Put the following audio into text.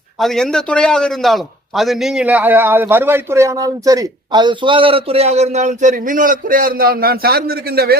அது எந்த துறையாக இருந்தாலும், அது நீங்கள் அது வருவாய்த்துறையானாலும் சரி, அது சுகாதாரத்துறையாக இருந்தாலும் சரி, மீன்வளத்துறையாக இருந்தாலும், நான் சார்ந்திருக்கின்ற.